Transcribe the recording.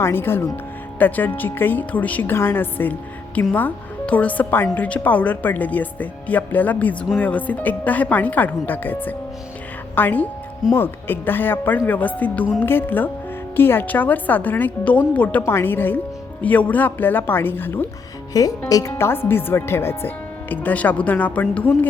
पाणी घालून त्याच्यात जी काही थोडीशी घाण असेल किंवा थोडंसं पांढरी जी पावडर पडलेली असते ती आपल्याला भिजवून व्यवस्थित एकदा हे पाणी काढून टाकायचं आहे. आणि मग एकदा हे आपण व्यवस्थित धुवून घेतलं की याच्यावर साधारण एक 2 बोटं पाणी राहील एवढं आपल्याला पाणी घालून हे 1 तास भिजवत ठेवायचं आहे. एकदा साबुदाणा आपण धुवून